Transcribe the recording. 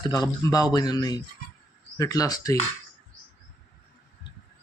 बघा भाऊ बहिणींनो, भेटलं असतं.